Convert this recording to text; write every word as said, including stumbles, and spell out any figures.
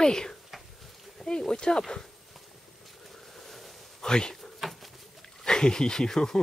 Hey. Hey, what's up? Hi. Hey, you.